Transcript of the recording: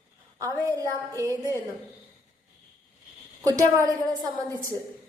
അവയെല്ലാം ഏത് എന്നും കുറ്റവാളികളെ സംബന്ധിച്ച്.